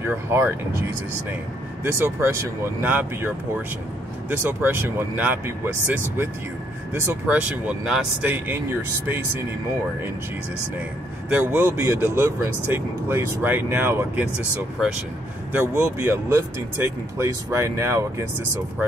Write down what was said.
Your heart in Jesus' name. This oppression will not be your portion. This oppression will not be what sits with you. This oppression will not stay in your space anymore in Jesus' name. There will be a deliverance taking place right now against this oppression. There will be a lifting taking place right now against this oppression.